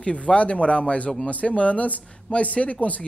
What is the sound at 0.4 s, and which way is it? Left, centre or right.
Speech, left.